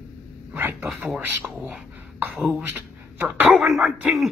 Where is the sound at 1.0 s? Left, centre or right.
Right.